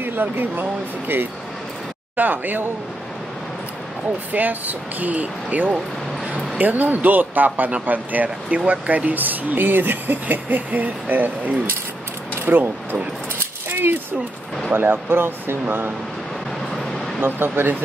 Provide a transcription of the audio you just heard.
E larguei mão e fiquei. Não, eu confesso que eu não dou tapa na pantera, eu acaricio. É isso. Pronto. É isso. Qual é a próxima? Nós está oferecendo.